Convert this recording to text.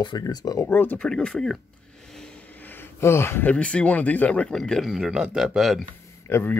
Figures, but overall, it's a pretty good figure. If you see one of these, I recommend getting it. They're not that bad. If you